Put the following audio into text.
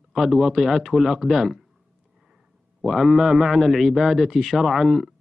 قد وطئته الأقدام. وأما معنى العبادة شرعا.